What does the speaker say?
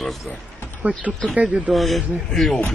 Hogy tudtok együtt dolgozni? Jó.